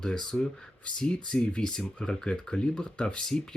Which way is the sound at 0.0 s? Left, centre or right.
Centre.